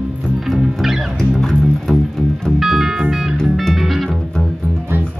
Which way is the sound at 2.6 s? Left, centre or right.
Centre.